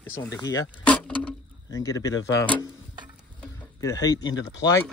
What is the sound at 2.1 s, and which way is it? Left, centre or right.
Speech, left.